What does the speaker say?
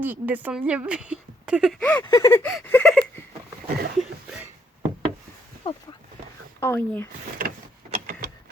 Nigdy stąd nie wyjdę. Opa. O nie.